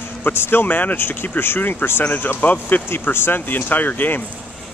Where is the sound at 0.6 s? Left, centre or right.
Left.